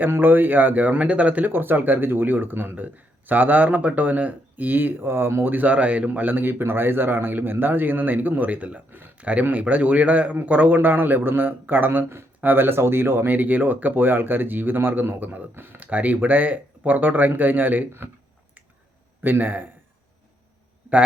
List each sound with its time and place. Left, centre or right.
0.0 s a man's voice: right
5.5 s a man's voice: right
19.2 s a man's voice: right